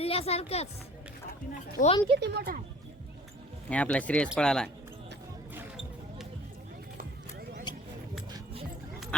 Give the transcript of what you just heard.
सारखंच. ओम किती मोठा आहे. हे आपला श्रेयस पळाला.